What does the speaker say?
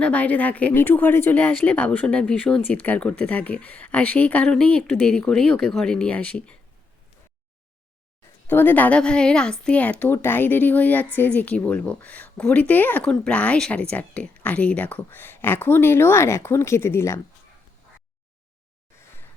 বাইরে থাকে। মিঠু ঘরে চলে আসলে বাবুসোনা ভীষণ চিৎকার করতে থাকে, আর সেই কারণেই একটু দেরি করেই ওকে ঘরে নিয়ে আসি। তোমাদের দাদা ভাইয়ের আসতে এতটাই দেরি হয়ে যাচ্ছে যে কি বলবো। ঘড়িতে এখন প্রায় 4:30। আর এই দেখো এখন এলো আর এখন খেতে দিলাম।